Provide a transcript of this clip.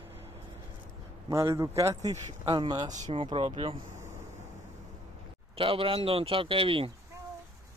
Maleducati al massimo proprio. Ciao Brandon, ciao Kevin. Ciao.